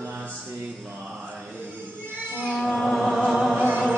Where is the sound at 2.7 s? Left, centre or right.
Centre.